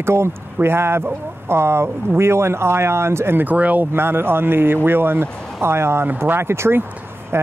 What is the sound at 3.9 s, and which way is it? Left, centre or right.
Speech, right.